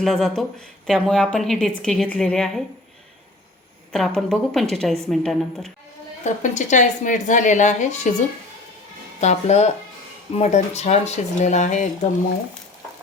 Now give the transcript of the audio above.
जातो, त्यामुळे आपण ही डिचकी घेतलेली आहे. तर आपण बघू 45 मिनिटानंतर. तर 45 मिनिट झालेलं आहे शिजून. तर आपलं मटण छान शिजलेलं आहे, एकदम मऊ.